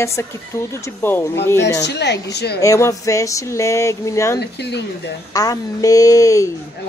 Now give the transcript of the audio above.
Essa aqui tudo de bom, menina. Uma veste leg, Jana. É uma veste leg, menina. Olha que linda. Amei. Ela